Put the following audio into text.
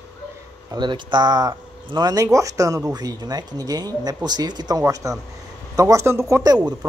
Galera que tá... Não é nem gostando do vídeo, né? Que ninguém... Não é possível que estão gostando. Estão gostando do conteúdo.